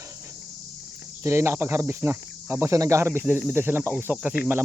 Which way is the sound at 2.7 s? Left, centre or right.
Right.